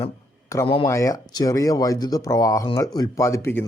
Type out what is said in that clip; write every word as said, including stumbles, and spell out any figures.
ക്രമമായ ചെറിയ വൈദ്യുത പ്രവാഹങ്ങൾ ഉൽപ്പാദിപ്പിക്കുന്നു.